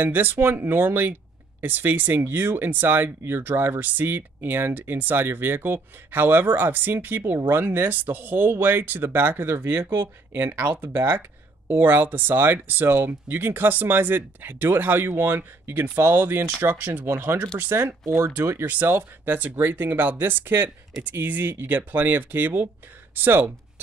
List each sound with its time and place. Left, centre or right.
0.0 s speech: right